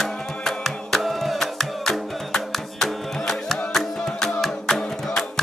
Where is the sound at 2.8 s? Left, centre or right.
Centre.